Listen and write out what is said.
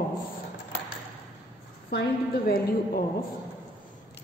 Find the value of.